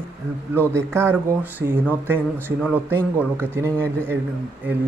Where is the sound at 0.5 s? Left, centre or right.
Centre.